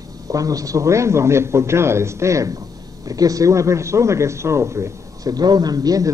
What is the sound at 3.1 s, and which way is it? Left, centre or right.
A man's voice, right.